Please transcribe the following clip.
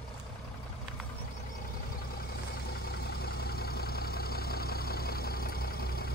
(no speech)